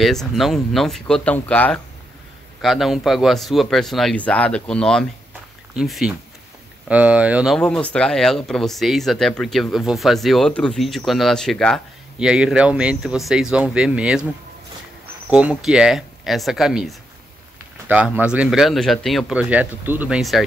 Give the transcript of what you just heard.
Beleza? Não ficou tão caro. Cada um pagou a sua personalizada com o nome. Enfim, eu não vou mostrar ela pra vocês, até porque eu vou fazer outro vídeo quando ela chegar. E aí realmente vocês vão ver mesmo como que é essa camisa, tá? Mas lembrando, já tem o projeto tudo bem certinho.